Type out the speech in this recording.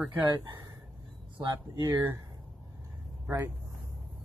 Uppercut, slap the ear, right?